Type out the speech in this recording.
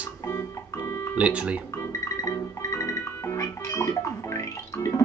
Literally.